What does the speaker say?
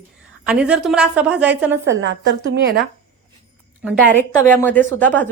आणि जर तुम्हाला असं भाजायचं नसेल ना तर तुम्ही आहे ना डायरेक्ट तव्यामध्ये सुद्धा भाजू.